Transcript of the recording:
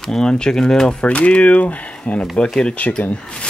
One Chicken Little for you, and a bucket of chicken.